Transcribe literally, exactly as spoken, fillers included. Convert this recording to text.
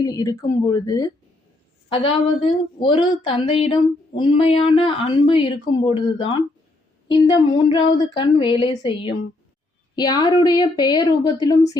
இருக்கும் பொழுது, அதாவது ஒரு தந்தையிடம் உண்மையான அன்பு இருக்கும் பொழுதுதான் இந்த மூன்றாவது கண் வேலை செய்யும். யாருடைய பெயர் ரூபத்திலும்.